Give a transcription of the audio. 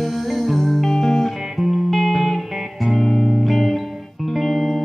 (no speech)